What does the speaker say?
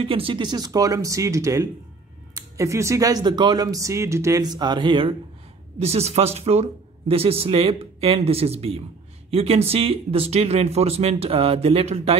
You can see this is column C detail. If you see guys, the column C details are here. This is first floor, this is slab, and this is beam. You can see the steel reinforcement, the lateral tie.